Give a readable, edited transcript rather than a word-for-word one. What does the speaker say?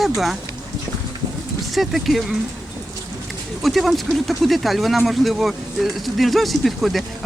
Все-таки, от я вам скажу таку деталь, вона, можливо, сюди не зовсім підходить.